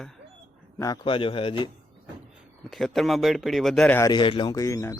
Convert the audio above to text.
નાખવા જો હે હજી. ખેતરમાં બેડ પડી વધારે સારી છે, એટલે હું કઈ નાખ.